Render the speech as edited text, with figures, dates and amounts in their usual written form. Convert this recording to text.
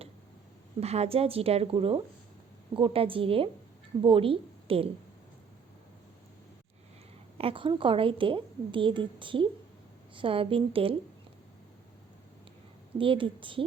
ভাজা জিরার গুঁড়ো, গোটা জিরে, বড়ি, তেল। এখন কড়াইতে দিয়ে দিচ্ছি সয়াবিন তেল, দিয়ে দিচ্ছি।